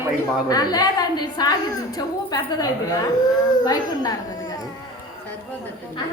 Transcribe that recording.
పైకి బాగోదు. లేదండి, సాగింది చెవు పెద్దదైంది, పైకి ఉండాలి కొద్దిగా. సరిపోతుంది.